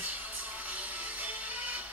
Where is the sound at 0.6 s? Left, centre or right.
Right.